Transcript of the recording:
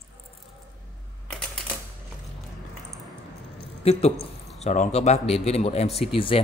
Tiếp tục chào đón các bác đến với một em Citizen.